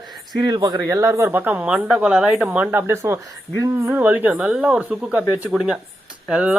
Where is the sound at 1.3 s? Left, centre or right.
Right.